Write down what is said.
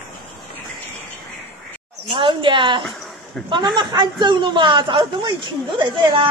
老娘，把他们喊走了嘛？咋跟我一群都在这啦？